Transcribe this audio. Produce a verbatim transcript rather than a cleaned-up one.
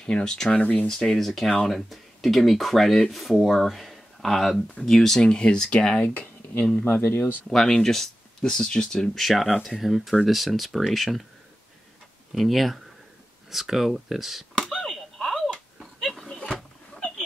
You know, he's trying to reinstate his account and to give me credit for uh, using his gag in my videos. Well, I mean, just, this is just a shout out to him for this inspiration. And yeah, let's go with this. Hiya, pal. It's me, Mickey.